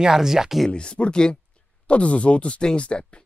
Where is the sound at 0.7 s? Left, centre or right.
Left.